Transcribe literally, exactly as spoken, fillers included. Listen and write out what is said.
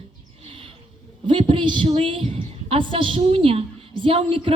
Ви прийшли, а Сашуня взяв мікрофон.